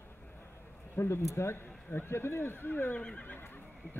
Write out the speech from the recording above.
Paul de Moussac, qui a donné aussi.